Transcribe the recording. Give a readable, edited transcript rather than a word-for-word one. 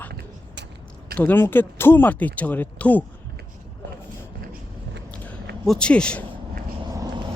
তোদের মুখে থু মারতে ইচ্ছা করে, থু, বুঝছিস?